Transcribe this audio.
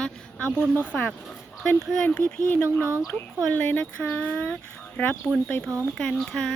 เอาบุญมาฝากเพื่อนๆ พี่ๆ น้องๆ ทุกคนเลยนะคะ รับบุญไปพร้อมกันค่ะ